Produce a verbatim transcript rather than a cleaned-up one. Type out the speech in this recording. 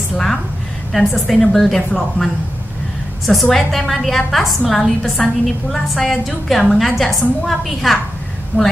Islam dan Sustainable Development. Sesuai tema di atas, melalui pesan ini pula saya juga mengajak semua pihak, mulai